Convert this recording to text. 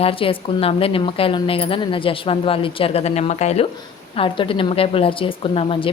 చేసుకుందాంలే, నిమ్మకాయలు ఉన్నాయి కదా, నిన్న జశ్వంత్ వాళ్ళు ఇచ్చారు కదా నిమ్మకాయలు, వాటితోటి నిమ్మకాయ పులిహోర చేసుకుందామని చెప్పి.